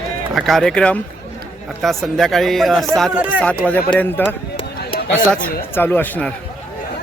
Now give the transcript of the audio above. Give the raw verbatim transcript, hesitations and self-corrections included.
हा कार्यक्रम आता संध्याकाळी अ, सात सात वाजेपर्यंत असाच चालू असणार.